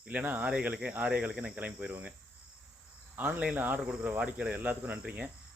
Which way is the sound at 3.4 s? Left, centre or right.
Centre.